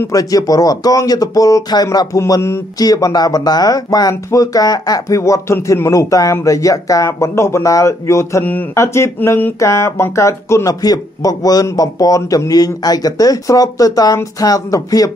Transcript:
ប្រជាពលរដ្ឋ។ កងយោធពលខេមរភូមិន្ទជាបណ្ដាបានធ្វើការអភិវឌ្ឍធនធានមនុស្សតាមរយៈការបណ្ដុះបណ្ដាលយោធិនអាជីពនិងការបង្កើតគុណភាពហ្វឹកហ្វឺនបំប៉នជំនាញឯកទេសស្របទៅតាមស្ថានភាព។